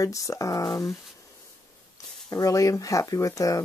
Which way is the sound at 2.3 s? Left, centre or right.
Left.